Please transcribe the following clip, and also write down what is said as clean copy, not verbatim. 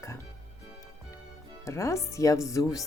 Раз я взувся.